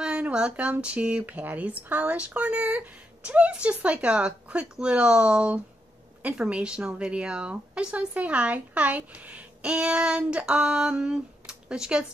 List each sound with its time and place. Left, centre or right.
0.0 s speech: right